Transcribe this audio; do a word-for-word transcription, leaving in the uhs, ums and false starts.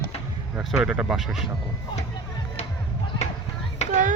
দেখছো, এটা একটা বাঁশের সাঁকো।